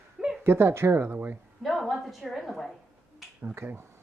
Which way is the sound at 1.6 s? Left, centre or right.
Centre.